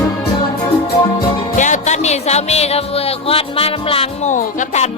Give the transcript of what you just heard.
ດຽວຕອນນີ້ສາມີກັບຄອນມານຳຫຼັງໝູ່ກັບທ່ານໝ